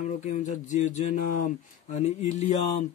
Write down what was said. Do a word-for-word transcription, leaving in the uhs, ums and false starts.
हाम्रो के हुन्छ? जेजुनम अनि इलियम।